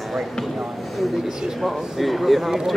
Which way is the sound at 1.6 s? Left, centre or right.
Centre.